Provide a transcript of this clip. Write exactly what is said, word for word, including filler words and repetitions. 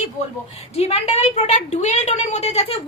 বলবো? Demandable product, dual টোনের মধ্যে যাচ্ছে।